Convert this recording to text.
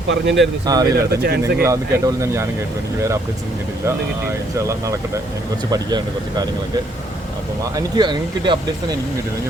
പറഞ്ഞിട്ടുണ്ടായിരുന്നു. അറിയില്ല കേട്ടോ. എനിക്ക് നിങ്ങൾ അത് കേട്ട പോലെ തന്നെ ഞാനും കേട്ടു. എനിക്ക് വേറെ അപ്ഡേറ്റ്സ് ഒന്നും കിട്ടിയില്ല. ഇൻഷാല്ലാ നടക്കട്ടെ. ഞാൻ കുറച്ച് പഠിക്കാനുണ്ട് കുറച്ച് കാര്യങ്ങളൊക്കെ. അപ്പം എനിക്ക് കിട്ടിയ അപ്ഡേറ്റ്സ് തന്നെ എനിക്കും കിട്ടിയില്ല. എനിക്ക്.